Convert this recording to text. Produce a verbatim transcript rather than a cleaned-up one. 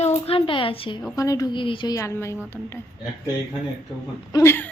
ওখানটায় আছে, ওখানে ঢুকিয়ে দিয়েছে ওই আলমারি মতনটায়। একটা এখানে, একটা ওখানে।